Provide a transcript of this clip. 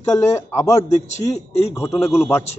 কালে আবার দেখছি এই ঘটনাগুলো বাড়ছে।